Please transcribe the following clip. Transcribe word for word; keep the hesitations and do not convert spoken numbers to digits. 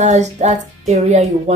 That area you want.